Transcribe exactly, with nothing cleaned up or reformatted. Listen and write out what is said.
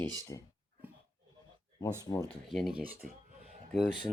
Geçti. Mosmordu, yeni geçti. Göğsün.